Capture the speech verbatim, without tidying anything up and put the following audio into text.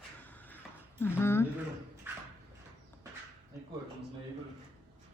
Угу. Neye göre? Ne koydunuz, neye göre?